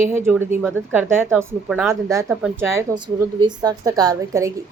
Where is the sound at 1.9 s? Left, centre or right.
Centre.